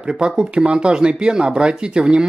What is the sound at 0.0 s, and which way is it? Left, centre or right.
Speech, centre.